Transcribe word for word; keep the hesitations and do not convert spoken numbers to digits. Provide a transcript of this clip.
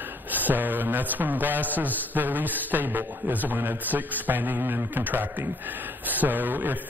So, and that's when glass is the least stable, is when it's expanding and contracting. So if